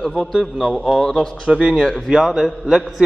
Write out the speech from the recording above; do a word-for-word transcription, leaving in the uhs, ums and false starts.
Wotywną o rozkrzewienie wiary, lekcję.